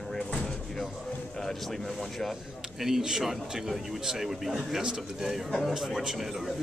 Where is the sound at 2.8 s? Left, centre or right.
Centre.